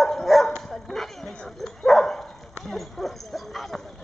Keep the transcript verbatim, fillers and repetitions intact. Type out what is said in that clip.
Viens ici. Viens.